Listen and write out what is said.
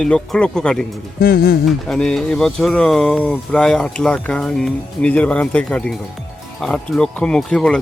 Lakh lakh cutting করি। হুম হুম হুম মানে এবছর প্রায় 8 লাখ নিজের বাগান থেকে কাটিং করা, 8 লক্ষ মুখে বলা।